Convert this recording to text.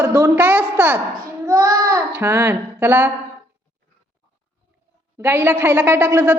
दोन काय असतात? छान. चला, गाईला खायला काय टाकलं जातं?